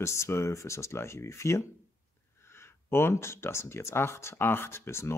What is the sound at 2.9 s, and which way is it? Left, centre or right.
Speech, left.